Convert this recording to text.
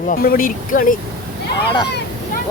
നമ്മളിവിടെ ഇരിക്കുകയാണ്. ആടാ.